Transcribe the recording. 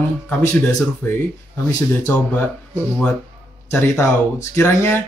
Kami sudah survei, kami sudah coba buat cari tahu. Sekiranya